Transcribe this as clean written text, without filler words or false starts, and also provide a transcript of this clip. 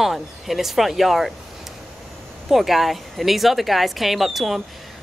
In his front yard. Poor guy. And these other guys came up to him.